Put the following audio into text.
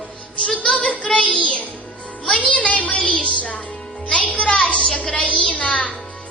Чудових країн. Мені наймиліша, найкраща країна.